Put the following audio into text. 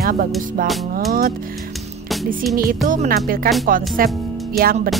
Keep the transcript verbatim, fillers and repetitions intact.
Bagus banget. Di sini itu menampilkan konsep yang